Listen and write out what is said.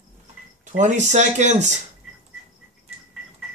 20 seconds.